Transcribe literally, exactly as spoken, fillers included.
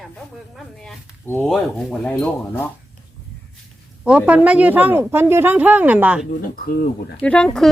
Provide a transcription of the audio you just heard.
โอ้ยผมก็ไล่ลงอะเนาะ โอ้เพิ่นมาอยู่ทั้งเพิ่นอยู่ทั้งเทิงนั่นบ่ เป็นอยู่นั่นคือพุ่นน่ะ อยู่ทั้งคือ